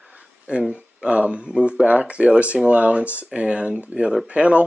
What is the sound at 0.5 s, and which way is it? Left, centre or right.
Speech, right.